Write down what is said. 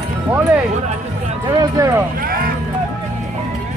Bowling. 0-0.